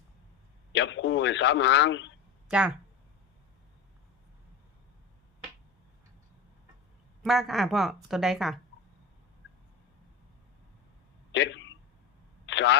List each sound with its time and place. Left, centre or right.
0.7 s a man's voice: left
2.5 s a woman's voice: centre
7.3 s a woman's voice: centre
11.3 s a sound: left